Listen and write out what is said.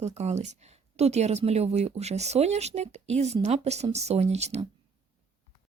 Тут я розмальовую уже соняшник із написом «Сонячна».